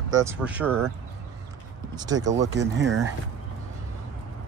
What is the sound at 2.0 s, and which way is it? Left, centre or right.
Speech, centre.